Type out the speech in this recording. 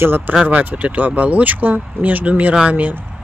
Хотела прорвать вот эту оболочку между мирами.